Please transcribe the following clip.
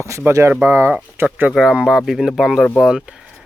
কক্সবাজার বা চট্টগ্রাম বা বিভিন্ন বান্দরবন।